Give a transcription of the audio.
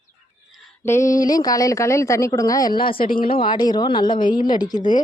டெய்லியும் காலையில் காலையில் தண்ணி கொடுங்க. எல்லா செடிங்களும் வாடிரும். நல்லா வெயில் அடிக்குது.